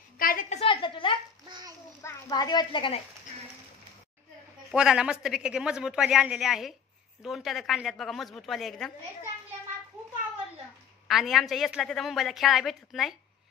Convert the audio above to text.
काय ते कसं वाटलं तुला? भारी वाटलं का नाही? पोरांना मस्तपैकी मजबूतवाली आणलेली आहे. दोन टरक आणल्यात बघा मजबूतवाले एकदम. खूप आवडलं. आणि आमच्या यसला तिथं मुंबईला खेळायला भेटत नाही.